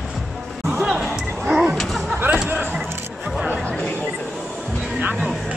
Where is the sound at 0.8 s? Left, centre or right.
Centre.